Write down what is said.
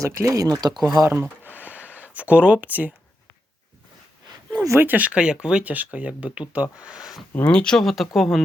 Заклеєно тако гарно. В коробці. Ну, витяжка як витяжка, якби тут нічого такого.